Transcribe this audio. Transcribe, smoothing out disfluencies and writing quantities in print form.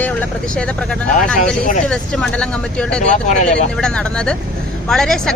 ഉള്ള പ്രതിഷേധ പ്രകടനമാണ് അഞ്ചൽ ഈസ്റ്റ് വെസ്റ്റ് മണ്ഡലം കമ്മിറ്റിയുടെ നേതൃത്വത്തിൽ ഇന്നിവിടെ നടന്നത്. വളരെ.